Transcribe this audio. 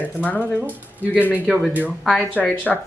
मालूम है देखो, you can make your video. I tried.